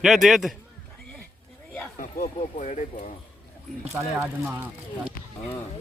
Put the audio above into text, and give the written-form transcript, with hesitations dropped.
ஏத்து ஏத்து. போ போ போ, எடை போ. தலையை ஆட்டணும்.